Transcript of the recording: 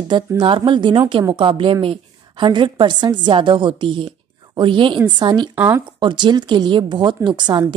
शिद्दत नॉर्मल दिनों के मुकाबले में 100% ज़्यादा होती है और ये इंसानी आंख और जिल्द के लिए बहुत नुकसानदेह।